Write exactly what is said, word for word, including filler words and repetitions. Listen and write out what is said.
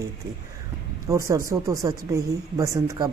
थी। और सरसों तो सच में ही बसंत का।